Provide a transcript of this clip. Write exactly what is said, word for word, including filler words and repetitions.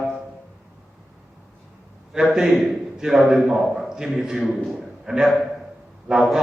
Safety ที่เราดึงออกอะที่มีฟิวส์อยู่อันเนี้ย เราก็